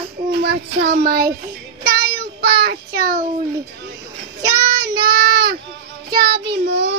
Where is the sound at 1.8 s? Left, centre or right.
Right.